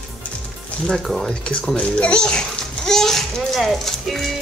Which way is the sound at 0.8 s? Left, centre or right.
Centre.